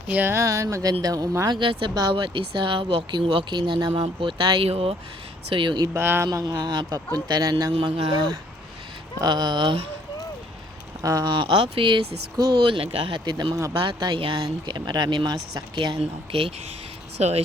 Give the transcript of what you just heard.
Yan, magandang umaga sa bawat isa. Walking-walking na naman po tayo. So yung iba, mga papunta na ng mga office, school, naghahatid ng mga bata, yan. Kaya marami mga sasakyan, okay? So,